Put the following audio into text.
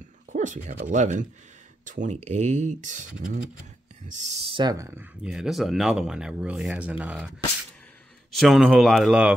Of course, we have 11, 28, and 7. Yeah, this is another one that really hasn't shown a whole lot of love.